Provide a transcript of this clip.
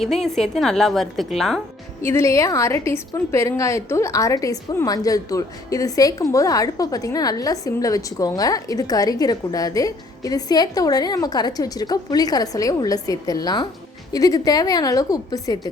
இதையும் சேர்த்து நல்லா வறுத்துக்கலாம். இதுலேயே அரை டீஸ்பூன் பெருங்காயத்தூள், அரை டீஸ்பூன் மஞ்சள் தூள். இது சேர்க்கும்போது அடுப்பை பார்த்திங்கன்னா நல்லா சிம்மில் வச்சுக்கோங்க. இது கருகிடக்கூடாது. இது சேர்த்த உடனே நம்ம கரைச்சி வச்சுருக்க புளி கரைசலையும் உள்ளே சேர்த்துடலாம். இதுக்கு தேவையான அளவுக்கு உப்பு சேர்த்து.